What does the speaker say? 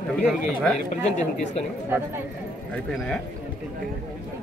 Representation తీసుకొని అయిపోయినాయా?